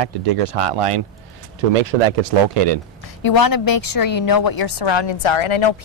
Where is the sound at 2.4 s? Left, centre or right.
Right.